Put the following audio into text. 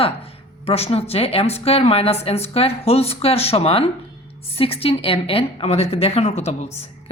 প্রশ্ন হচ্ছে m square minus n square whole square সমান 16 mn আমাদেরকে দেখানোর কথা বলছে।